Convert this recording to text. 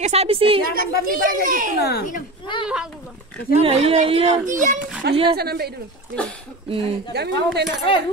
Kasih habis sih. Jangan bambi banyak gitu nah. Iya, iya, iya. Iya. Kasih ambil dulu. Jangan minum tena.